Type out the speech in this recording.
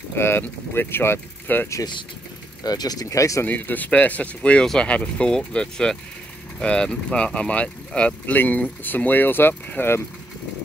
which I purchased just in case I needed a spare set of wheels. I had a thought that I might bling some wheels up.